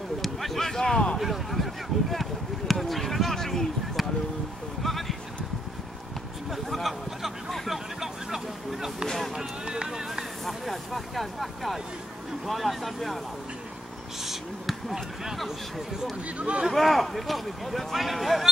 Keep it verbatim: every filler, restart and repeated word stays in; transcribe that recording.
Marquage, marquage, marquage. Voilà, ça vient là. C'est mort, mais.